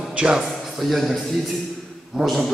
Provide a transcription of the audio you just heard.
Час стояння в стійці можна.